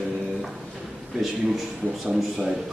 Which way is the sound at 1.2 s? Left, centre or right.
Centre.